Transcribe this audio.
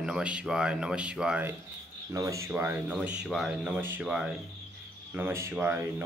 नमः शिवाय, नमः शिवाय, नमः शिवाय, नमः शिवाय, नमः शिवाय, नमः शिवाय।